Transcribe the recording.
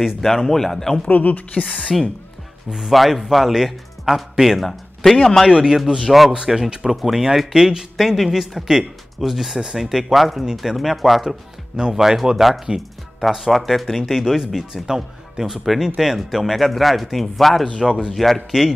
Dar uma olhada. É um produto que sim, vai valer a pena. Tem a maioria dos jogos que a gente procura em arcade, tendo em vista que os de 64, Nintendo 64, não vai rodar aqui, tá? Só até 32 bits. Então, tem o Super Nintendo, tem o Mega Drive, tem vários jogos de arcade.